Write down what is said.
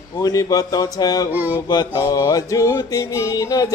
उनी बतो छ ऊ बतो जू तिमी न।